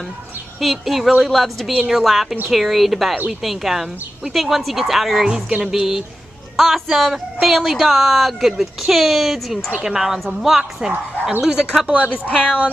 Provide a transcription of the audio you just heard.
He really loves to be in your lap and carried, but we think once he gets out of here, he's going to be awesome family dog, good with kids. You can take him out on some walks and lose a couple of his pounds.